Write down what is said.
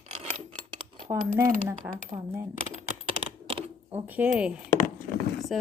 ความแน่นนะคะ ความแน่น โอเค So.